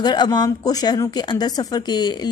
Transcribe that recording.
अगर अवाम को शहरों के अंदर सफ़र के।